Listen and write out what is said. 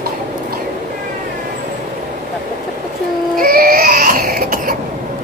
Kucut-kucut.